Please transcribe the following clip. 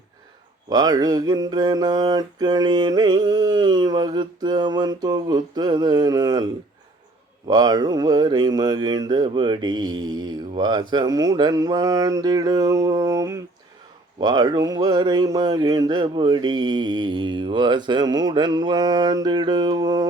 வாழுகின்ற நாட்களினை வகுத்து அவன் தொகுத்ததனால் வாழும் வரை மகிழ்ந்தபடி வாசமுடன் வாழ்ந்திடுவோம். வாழும் வரை மகிழ்ந்தபடி வாசமுடன் வாழ்ந்திடுவோம்.